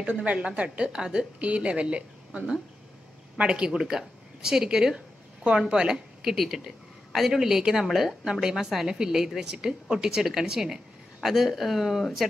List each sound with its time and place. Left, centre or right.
0.0 s a woman's voice: right; by 12.3 s centre